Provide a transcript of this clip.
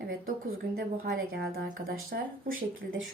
Evet, 9 günde bu hale geldi arkadaşlar. Bu şekilde.